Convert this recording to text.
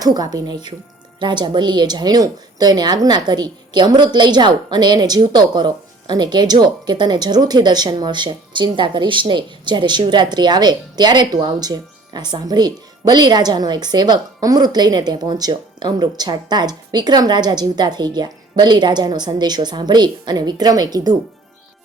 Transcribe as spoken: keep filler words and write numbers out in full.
માથું કાપી નાખ્યું. રાજા બલિએ જાણ્યું તો એને આજ્ઞા કરી કે અમૃત લઈ જાઓ અને એને જીવતો કરો અને કહેજો કે તને જરૂરથી દર્શન મળશે, ચિંતા કરીશ નહીં, જ્યારે શિવરાત્રિ આવે ત્યારે તું આવજે. આ સાંભળી બલિ રાજાનો એક સેવક અમૃત લઈને ત્યાં પહોંચ્યો. અમૃત છાંટતા જ વિક્રમ રાજા જીવતા થઈ ગયા. બલિ રાજાનો સંદેશો સાંભળી અને વિક્રમે કીધું.